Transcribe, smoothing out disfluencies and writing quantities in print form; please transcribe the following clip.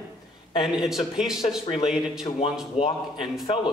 And it's a peace that's related to one's walk and fellowship.